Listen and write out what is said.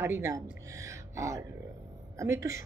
পারি না আমি। আর আমি একটু।